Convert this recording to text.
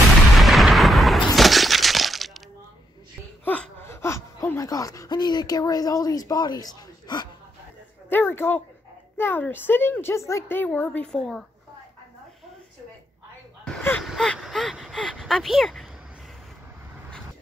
Oh my god, I need to get rid of all these bodies. There we go. Now they're sitting just like they were before. I'm here.